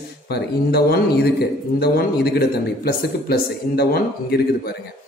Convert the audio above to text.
பாரு, இந்த 1 இதுக்கு, இந்த 1 இதுக்கிட்ட தம்பி, ப்ளஸுக்கு ப்ளஸ், இந்த 1 இங்கே இருக்குது பாருங்க.